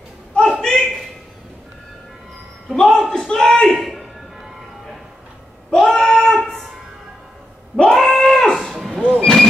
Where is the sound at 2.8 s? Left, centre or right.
Centre.